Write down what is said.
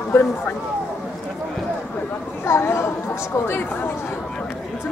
Budeme fandit. Školy.